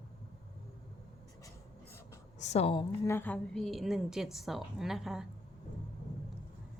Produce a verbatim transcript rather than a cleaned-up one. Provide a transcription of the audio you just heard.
สองนะคะพี่ๆหนึ่งเจ็ดสองนะคะ